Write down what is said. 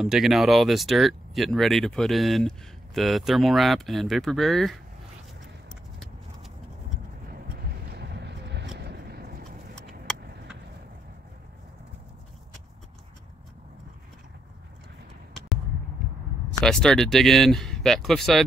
I'm digging out all this dirt, getting ready to put in the thermal wrap and vapor barrier. So I started digging that cliffside.